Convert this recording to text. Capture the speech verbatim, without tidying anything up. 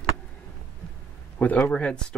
With overhead storage.